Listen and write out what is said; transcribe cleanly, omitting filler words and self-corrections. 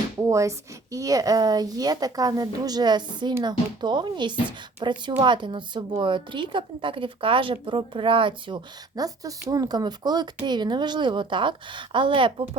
Ось, і є така не дуже сильна готовність працювати над собою. Трійка пентаклів каже про працю над стосунками в колективі, неважливо, так? Але по